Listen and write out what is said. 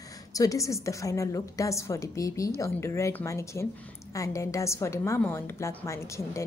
So this is the final look. That's for the baby on the red mannequin, and then that's for the mama on the black mannequin. Then.